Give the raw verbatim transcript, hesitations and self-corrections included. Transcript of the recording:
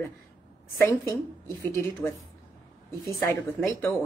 Same thing if he did it with, if he sided with NATO.